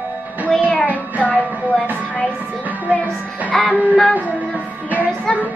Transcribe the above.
Where dark woods hide secrets and mountains of fearsome.